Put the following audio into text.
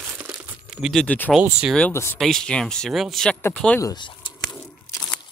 We did the Troll cereal, the Space Jam cereal. Check the playlist.